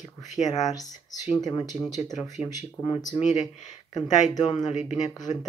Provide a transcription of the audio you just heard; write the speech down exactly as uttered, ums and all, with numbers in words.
Cu fier ars, Sfinte Mucenice Trofim, și cu mulțumire cântai Domnului, binecuvântat.